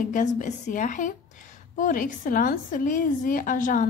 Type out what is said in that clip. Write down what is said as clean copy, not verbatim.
الجذب السياحي. Par excellence les agents.